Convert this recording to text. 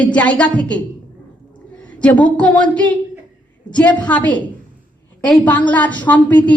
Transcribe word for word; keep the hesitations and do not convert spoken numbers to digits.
জায়গা থেকে যে মুখ্যমন্ত্রী যেভাবে এই বাংলার সম্প্রীতি।